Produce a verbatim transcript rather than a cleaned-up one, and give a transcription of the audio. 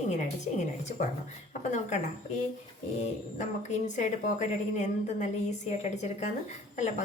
ഇങ്ങനെ അടിച്ച് ഇങ്ങനെ അടിച്ച് പോരണം. അപ്പോൾ നമുക്ക് കണ്ടോ, ഈ ഈ നമുക്ക് ഇൻസൈഡ് പോക്കറ്റ് അടിക്കുന്ന എന്ത് നല്ല ഈസി ആയിട്ട് അടിച്ചെടുക്കാമെന്ന് നല്ല.